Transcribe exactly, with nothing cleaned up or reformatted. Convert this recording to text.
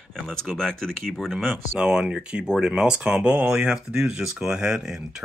And let's go back to the keyboard and mouse. Now on your keyboard and mouse combo, all you have to do is just go ahead and turn